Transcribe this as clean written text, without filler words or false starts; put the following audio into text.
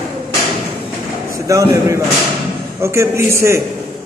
Sit down, everyone. Okay, please say.